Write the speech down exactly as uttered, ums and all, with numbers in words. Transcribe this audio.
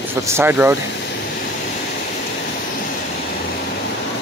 For the side road.